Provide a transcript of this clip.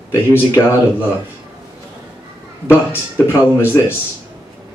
That he was a God of love. But the problem is this.